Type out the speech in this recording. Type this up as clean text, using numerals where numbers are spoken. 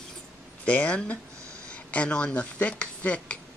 thin, and on the thick, thick